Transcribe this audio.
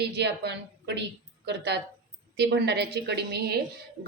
जे आपण कढी करतात ते भंडाऱ्याची कढी मी हे.